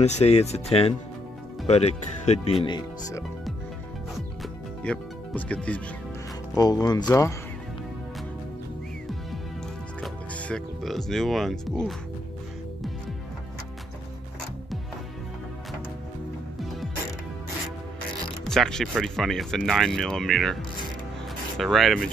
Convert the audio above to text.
Gonna say it's a 10, but it could be an 8. So, yep, let's get these old ones off. It's got look sick with those new ones. Ooh. It's actually pretty funny. It's a 9mm. So right